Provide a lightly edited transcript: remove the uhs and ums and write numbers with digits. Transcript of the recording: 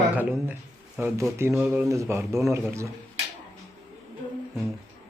घालून दे. हो, 2-3 वर करून देतो पावर, 2 वर करजो.